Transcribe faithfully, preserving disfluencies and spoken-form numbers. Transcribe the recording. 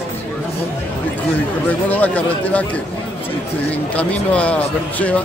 Recuerdo la carretera que en camino a Beersheba.